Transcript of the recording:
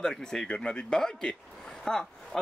Kimseyi görmedik daha ki. Ha.